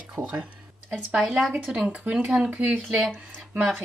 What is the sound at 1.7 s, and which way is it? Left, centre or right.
Speech, centre.